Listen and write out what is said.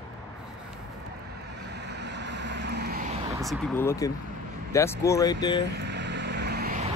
I can see people looking. That school right there.